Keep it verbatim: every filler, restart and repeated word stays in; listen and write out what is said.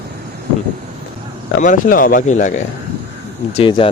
আমার আসলে অবাকই লাগে যে যার।